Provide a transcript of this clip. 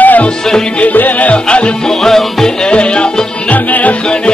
وسرقلي ألف وبيا. نمخني.